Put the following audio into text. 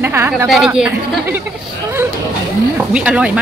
นะคะ กาแฟเย็น อุ๊ยอร่อยมาก